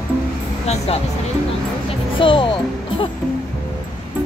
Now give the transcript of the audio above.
なんかそう。